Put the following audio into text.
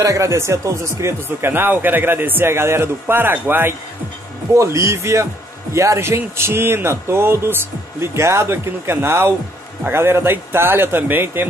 Quero agradecer a todos os inscritos do canal, quero agradecer a galera do Paraguai, Bolívia e Argentina, todos ligados aqui no canal. A galera da Itália também, tem.